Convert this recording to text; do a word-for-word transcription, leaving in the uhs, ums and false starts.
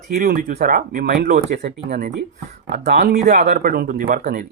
Theory ఉంది చూసారా, మీ మైండ్లో వచ్చే సెట్టింగ్ అనేది, ఆ దాని మీదే ఆధారపడి ఉంటుంది వర్క్ అనేది.